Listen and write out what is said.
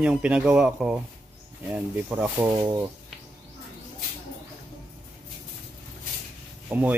Yung pinagawa ko, yan, before ako umuwi.